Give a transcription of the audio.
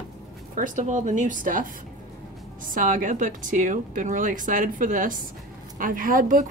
First of all, the new stuff. Saga, book 2. Been really excited for this. I've had book